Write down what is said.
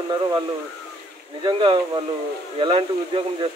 ఉన్నారో వాళ్ళు నిజంగా వాళ్ళు ఎలాంటి ఉద్యోగం చేస్తారు.